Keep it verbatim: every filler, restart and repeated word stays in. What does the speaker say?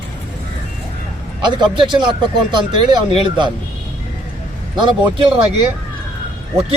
ಅದಕ್ಕೆ ಅಬ್ಜೆಕ್ಷನ್ ಹಾಕ್ಬೇಕು ಅಂತ ಅಂತೇಳಿ ಅವ್ನು ಹೇಳಿದ್ದ ಅಲ್ಲಿ. ನಾನೊಬ್ಬ ವಕೀಲರಾಗಿ ವಕೀಲ.